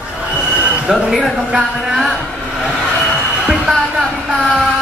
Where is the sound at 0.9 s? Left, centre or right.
Centre.